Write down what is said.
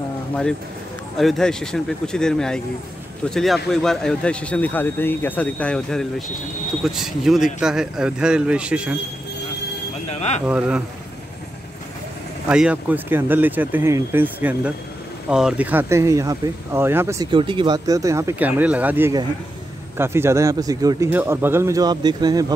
हमारे अयोध्या स्टेशन पे कुछ ही देर में आएगी। तो चलिए आपको एक बार अयोध्या स्टेशन दिखा देते हैं कि कैसा दिखता है अयोध्या रेलवे स्टेशन। तो कुछ यूँ दिखता है अयोध्या रेलवे स्टेशन। और आइए आपको इसके अंदर ले चलते हैं, एंट्रेंस के अंदर, और दिखाते हैं यहाँ पे। और यहाँ पे सिक्योरिटी की बात करें तो यहाँ पे कैमरे लगा दिए गए हैं, काफ़ी ज़्यादा यहाँ पे सिक्योरिटी है। और बगल में जो आप देख रहे हैं।